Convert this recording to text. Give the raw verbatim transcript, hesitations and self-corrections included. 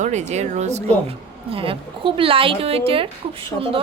এই যে rose gold, হ্যাঁ, খুব লাইট ওয়েটের, খুব সুন্দর।